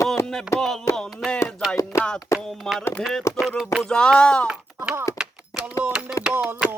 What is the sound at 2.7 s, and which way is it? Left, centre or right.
Speech, centre.